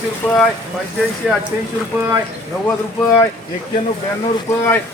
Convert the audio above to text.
रुपये, 85, 88 रुपये, 90 रुपये, 91, 92 रुपये.